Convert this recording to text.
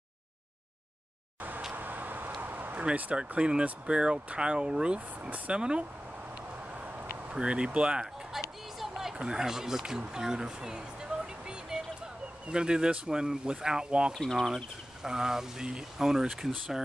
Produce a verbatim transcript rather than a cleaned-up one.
We're gonna start cleaning this barrel tile roof in Seminole. Pretty black. And these are my Gonna have it looking beautiful. We're gonna do this one without walking on it. Uh, the owner is concerned.